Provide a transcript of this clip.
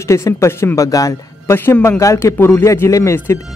Station पश्चिम बंगाल। पश्चिम बंगाल के पुरुलिया जिले में स्थित।